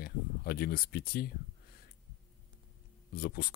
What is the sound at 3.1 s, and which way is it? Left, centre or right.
Speech, left.